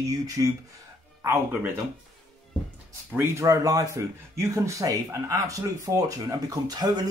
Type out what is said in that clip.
YouTube algorithm. Breed your own live food. You can save an absolute fortune and become totally